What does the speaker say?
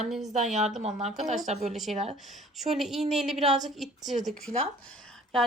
Annenizden yardım alın arkadaşlar böyle şeyler. Şöyle iğneyle birazcık ittirdik filan. Yani.